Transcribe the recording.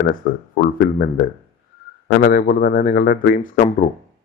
Fulfilment, അങ്ങനെ അതേപോലെ തന്നെ നിങ്ങളുടെ dreams come true.